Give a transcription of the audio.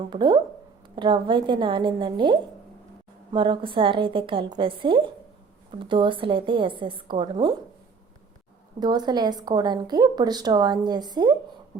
ఇప్పుడు రవ్వ అయితే నానిందండి. మరొకసారి అయితే కలిపేసి ఇప్పుడు దోశలు అయితే వేసేసుకోవడము. దోశలు వేసుకోవడానికి ఇప్పుడు స్టవ్ ఆన్ చేసి.